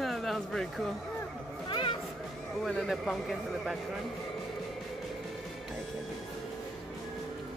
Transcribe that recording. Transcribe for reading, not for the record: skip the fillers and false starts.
That was pretty cool. Oh, and then the pumpkins in the background. I can't really see.